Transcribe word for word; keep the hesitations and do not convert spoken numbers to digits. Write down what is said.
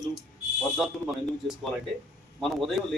వర్ధంతులు మనం ఎందుకు చేసుకోవాలంటే, మనం ఉదయం.